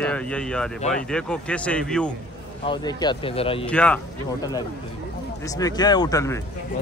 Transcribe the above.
यही याद है भाई, देखो कैसे व्यू। आओ देख के आते हैं जरा। ये क्या ये होटल है, इसमें क्या है होटल में?